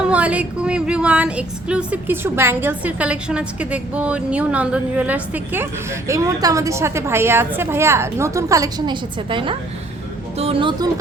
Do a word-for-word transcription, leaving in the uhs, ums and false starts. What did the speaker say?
আসসালামু আলাইকুম everyone, exclusive কিছু ব্যাঙ্গেলসের কালেকশন আজকে দেখব নিউ নন্দন জুয়েলার্স থেকে। এই মুহূর্তে আমাদের সাথে ভাইয়া আছে। ভাইয়া, নতুন কালেকশন এসেছে, তাই না? তো নতুন।